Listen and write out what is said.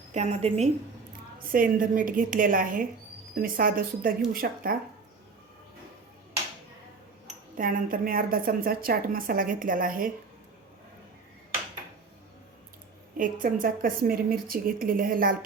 त्यामध्ये मी सेंध मीठ घेतलेलं आहे, तुम्ही साधंसुद्धा घेऊ शकता. त्यानंतर मी अर्धा चमचा चाट मसाला घेतलेला आहे. 1 चमचा कश्मीरी मिरची घेतलेली आहे लाल.